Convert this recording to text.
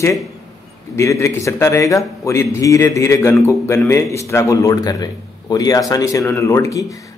धीरे धीरे खिसकता रहेगा और ये धीरे धीरे गन में स्ट्रा को लोड कर रहे हैं और ये आसानी से इन्होंने लोड की।